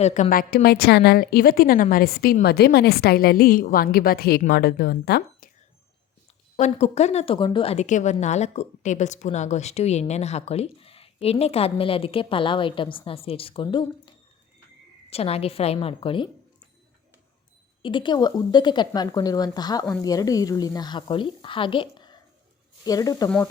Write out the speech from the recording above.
Welcome back to my channel. ಇವತ್ತಿನ ನಮ್ಮ recipe ಮದುವೆ ಮನೆ ಸ್ಟೈಲಲ್ಲಿ ವಾಂಗಿಬಾತ್ ಹೇಗೆ ಮಾಡೋದು ಅಂತ. ಒಂದು ಕುಕ್ಕರ್ನ ತೊಗೊಂಡು ಅದಕ್ಕೆ ಒಂದು 4 ಟೇಬಲ್ ಸ್ಪೂನ್ ಆಗೋಷ್ಟು ಎಣ್ಣೆನ ಹಾಕ್ಕೊಳ್ಳಿ. ಎಣ್ಣೆ ಕಾದ್ಮೇಲೆ ಅದಕ್ಕೆ ಪಲಾವ್ ಐಟಮ್ಸ್ನ ಸೇರಿಸ್ಕೊಂಡು ಚೆನ್ನಾಗಿ ಫ್ರೈ ಮಾಡ್ಕೊಳ್ಳಿ. ಇದಕ್ಕೆ ಉದ್ದಕ್ಕೆ ಕಟ್ ಮಾಡ್ಕೊಂಡಿರುವಂತಹ ಒಂದು 2 ಈರುಳ್ಳಿನ ಹಾಕ್ಕೊಳ್ಳಿ. ಹಾಗೆ 2 ಟೊಮೊಟೊ.